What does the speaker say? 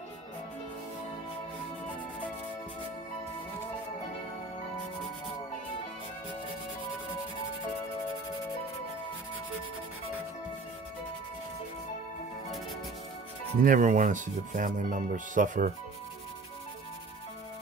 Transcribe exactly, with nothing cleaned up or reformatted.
You never want to see the family members suffer.